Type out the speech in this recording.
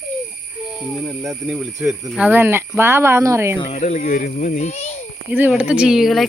ഇങ്ങനെ എല്ലാത്തിനെയും വിളിച്ചു വരുത്തുന്നു. അത് തന്നെ, വാ വാന്ന് പറയുന്നത്. കാടിളകി വരുമ്പോ നീ ഇത് ഇവിടുത്തെ ജീവികളെ.